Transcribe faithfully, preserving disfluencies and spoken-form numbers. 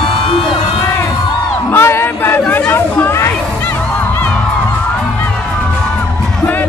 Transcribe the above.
Mời em về với nhau của anh.